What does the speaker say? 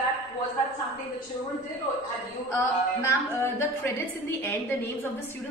Was that something the children did, or had you? Ma'am, the credits in the end, the names of the students.